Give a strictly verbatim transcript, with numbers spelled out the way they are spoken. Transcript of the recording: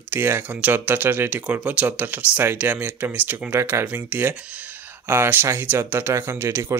দিয়ে এখন জর্দাটা রেডি করব। জর্দাটার সাইডে আমি একটা মিষ্টি কুমড়ার কার্ভিং দিয়ে আর শাহি জর্দাটা এখন রেডি করে।